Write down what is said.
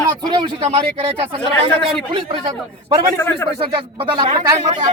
सूर्यवंशीच्या मारेकऱ्याच्या संदर्भामध्ये आणि पोलीस प्रशासन, परभणी पोलीस प्रशासनाच्या बद्दल आपलं काय मत आहे?